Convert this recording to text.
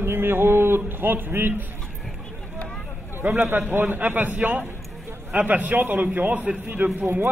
Numéro 38, comme la patronne, impatiente en l'occurrence, cette fille de Pour moi.